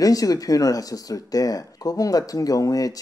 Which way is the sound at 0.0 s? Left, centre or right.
Left.